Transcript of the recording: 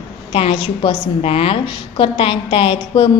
ការឈឺពោះសម្រាល គាត់តែងតែធ្វើ។